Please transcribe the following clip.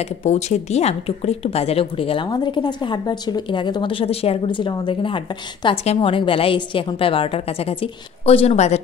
তাকে পৌঁছে দিয়ে আমি টুক করে একটু বাজারেও ঘুরে গেলাম। আমাদের এখানে আজকে হাটবার ছিল, এর আগে তোমাদের সাথে শেয়ার করেছিলাম আমাদের এখানে হাটবার। তো আজকে আমি অনেক বেলায় এসেছি, এখন প্রায় 12টার কাছাকাছি, ওই জন্য বাজার।